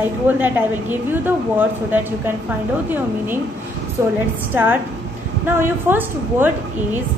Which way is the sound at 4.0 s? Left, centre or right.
Centre.